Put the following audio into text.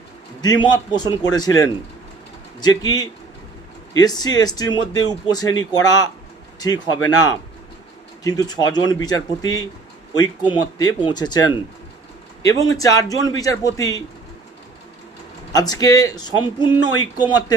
দ্বিমত পোষণ করেছিলেন যে কি এসসি এসটির মধ্যে উপশ্রেণী করা ঠিক হবে না, কিন্তু ছজন বিচারপতি ঐক্যমত্যে পৌঁছেছেন এবং চারজন বিচারপতি আজকে সম্পূর্ণ ঐক্যমত্যে।